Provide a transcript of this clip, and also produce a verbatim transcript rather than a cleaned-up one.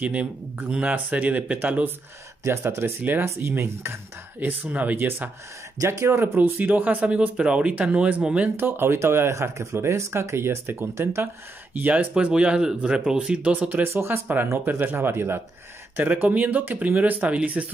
Tiene una serie de pétalos de hasta tres hileras y me encanta, es una belleza. Ya quiero reproducir hojas, amigos, pero ahorita no es momento. Ahorita voy a dejar que florezca, que ya esté contenta, y ya después voy a reproducir dos o tres hojas para no perder la variedad. Te recomiendo que primero estabilices